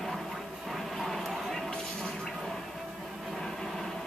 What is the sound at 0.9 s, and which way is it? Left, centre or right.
Bow-wow, centre.